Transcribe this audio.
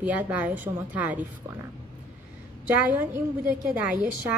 برای شما تعریف کنم. جریان این بوده که در یه شهر.